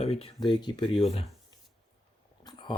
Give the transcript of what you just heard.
Навіть в деякі періоди.